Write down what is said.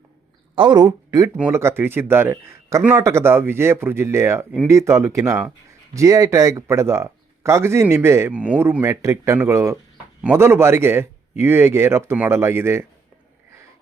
ಅವರು ಟ್ವೀಟ್ ಮೂಲಕ ತಿಳಿಸಿದ್ದಾರೆ. ಕರ್ನಾಟಕದ ವಿಜಯಪುರ ಜಿಲ್ಲೆಯ ಇಂಡಿ ತಾಲೂಕಿನ ಜಿಐ ಟ್ಯಾಗ್ ಪಡೆದ ಕಾಗಜಿ ನಿಂಬೆ 3 ಮೆಟ್ರಿಕ್ ಟನ್ಗಳು ಮೊದಲ ಬಾರಿಗೆ ಯುಎಇಗೆ ರಫ್ತು ಮಾಡಲಾಗಿದೆ.